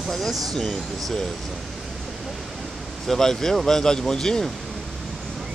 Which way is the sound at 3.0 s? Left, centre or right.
Centre.